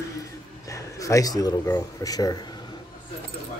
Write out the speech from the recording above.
Feisty little girl, for sure.